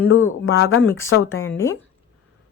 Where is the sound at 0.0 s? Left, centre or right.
Left.